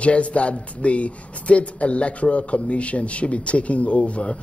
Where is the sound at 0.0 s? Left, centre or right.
Left.